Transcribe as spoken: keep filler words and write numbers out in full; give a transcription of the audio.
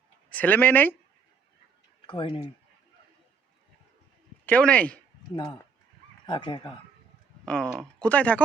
ছেলে মেয়ে নেই? কই নেই। কেউ নেই? না, একা একা। ও, কোথায় থাকো?